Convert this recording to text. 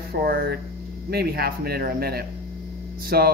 For maybe half a minute or a minute. So.